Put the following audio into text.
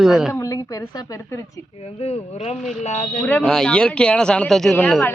முள்ளங்கி பெருசா பெருத்துருச்சு. இது வந்து உரம் இல்லாத இயற்கையான சாணத்தை வச்சு இது பண்ணது.